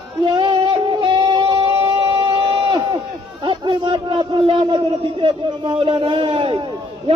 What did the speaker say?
ইয়া আল্লাহ, আপনি মাফ না করলে আমাদের দ্বিতীয় কোনো মাওলা নাই।